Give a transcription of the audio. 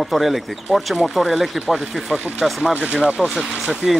Motor electric. Orice motor electric poate fi făcut ca să meargă generator, să fie.